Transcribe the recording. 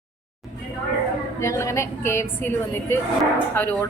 ഞങ്ങളങ്ങനെ KFCയിൽ വന്നിട്ട് അവർ ഓർഡർ.